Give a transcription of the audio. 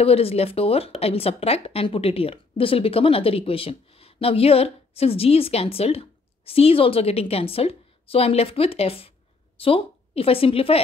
Whatever is left over, I will subtract and put it here. This will become another equation. Now here, since G is cancelled, C is also getting cancelled. So I'm left with F. So if I simplify,